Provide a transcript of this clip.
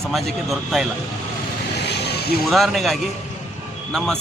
ಸಮಾಜಕ್ಕೆ ದೊರಕ್ತಾ ಇಲ್ಲ. ಈ ಉದಾಹರಣೆಗಾಗಿ ನಮ್ಮ.